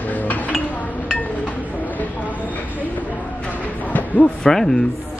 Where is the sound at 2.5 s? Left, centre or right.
Left.